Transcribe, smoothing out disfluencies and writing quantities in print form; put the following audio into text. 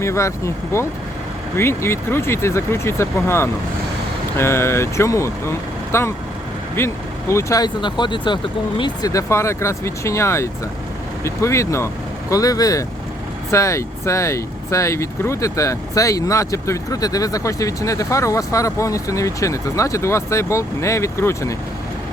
Верхній болт, він і відкручується, і закручується погано. Чому? Там він, виходить, знаходиться в такому місці, де фара якраз відчиняється. Відповідно, коли ви цей, цей, цей відкрутите, цей начебто відкрутите, ви захочете відчинити фару, у вас фара повністю не відчиниться. Значить, у вас цей болт не відкручений.